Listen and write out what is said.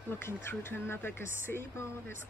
Looking through to another gazebo. There's